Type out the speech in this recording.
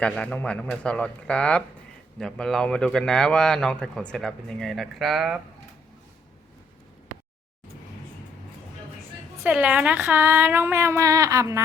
การร้านน้องหมาน้องแมวซาลอนครับ เดี๋ยวเรามาดูกันนะว่าน้องตัดขนเสร็จแล้วเป็นยังไงนะครับ เสร็จแล้วนะคะ น้องแมวมาอาบน้ำ